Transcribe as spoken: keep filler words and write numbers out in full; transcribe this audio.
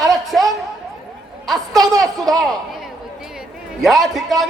आरक्षण असताना सुद्धा या ठिकाणी.